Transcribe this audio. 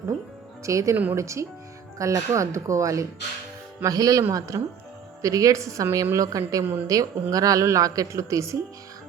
చేతిని ముడిచి కళ్ళకు అద్దుకోవాలి. మహిళలు మాత్రం పీరియడ్స్ సమయంలో కంటే ముందే ఉంగరాలు, లాకెట్లు తీసి.